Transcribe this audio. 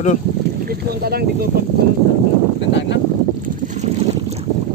Doon. Punta lang, di ko pag. Natanak.